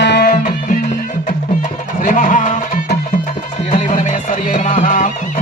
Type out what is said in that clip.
శ్రీ మహా శ్రీలలి పరమేశ్వర్యై నమః.